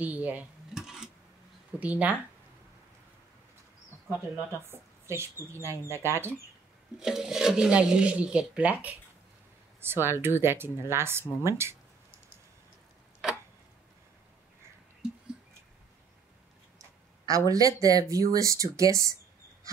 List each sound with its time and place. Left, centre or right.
0.0 s speech: centre
0.7 s a sound: centre
1.8 s speech: centre
4.6 s speech: right
7.0 s speech: centre
9.8 s speech: right
13.2 s tick-tock: centre
17.5 s speech: right